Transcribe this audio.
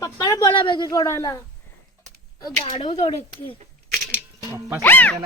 पप्पाला बोला बघ कोणाला गाडव थोडे. पप्पा.